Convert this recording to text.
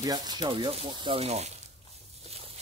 Be able to show you what's going on.